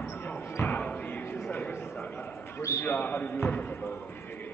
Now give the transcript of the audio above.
How did you end up at Louisville?